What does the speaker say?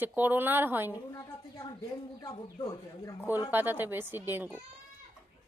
করোনার হয়নি। করোনাটার থেকে এখন ডেঙ্গুটা বড্ড হচ্ছে, ওই জন্য। কলকাতাতে বেশি ডেঙ্গু।